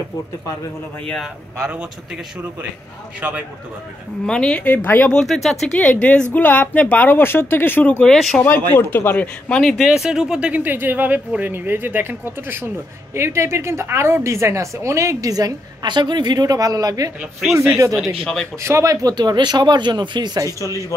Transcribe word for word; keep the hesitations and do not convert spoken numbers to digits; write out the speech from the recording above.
পড়তে পারবে হলো ভাইয়া বারো বছর থেকে শুরু করে সবাই পড়তে পারবে এটা। মানে এই ভাইয়া বলতে চাচ্ছে কি এই ড্রেসগুলো আপনি বারো বছর থেকে শুরু করে সবাই পরতে পারবে। মানে ড্রেসের উপর দিয়ে কিন্তু এই যে এভাবে পরে নিবে। এই যে দেখেন কতটা সুন্দর, এই টাইপের কিন্তু আরো ডিজাইন আছে, অনেক ডিজাইন। আশা করি ভিডিওটা ভালো লাগবে, ফুল ভিডিওতে দেখবে সবাই পরতে পারবে, সবার জন্য ফ্রি সাইজ। ছেচল্লিশ।